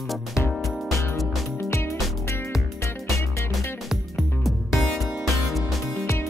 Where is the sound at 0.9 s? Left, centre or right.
Left.